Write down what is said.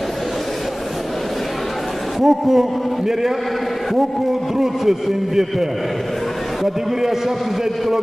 Cucu Druță se invită. Categoria 70 kg.